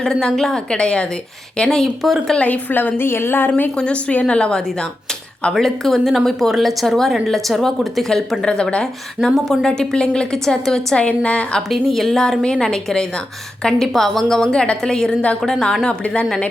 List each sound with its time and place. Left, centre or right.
0.0 s a woman's voice: centre
2.0 s speech: centre
2.4 s a woman's voice: left
3.8 s a woman's voice: left
5.5 s speech: centre
9.3 s speech: centre
9.6 s speech: centre
11.0 s a woman's voice: left
11.7 s speech: centre
15.9 s a woman's voice: left